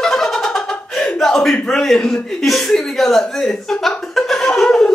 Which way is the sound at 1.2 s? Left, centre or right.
Centre.